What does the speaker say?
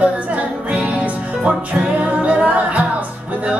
And reeds for trimming a house with a